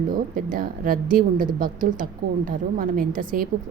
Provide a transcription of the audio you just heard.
పెద్ద రద్దీ ఉండదు, భక్తులు తక్కువ ఉంటారు. మనం ఎంతసేపు.